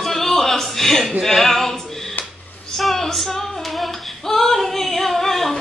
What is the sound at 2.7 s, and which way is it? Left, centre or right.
Female singing, centre.